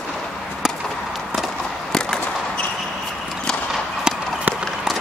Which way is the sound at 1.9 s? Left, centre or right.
Centre.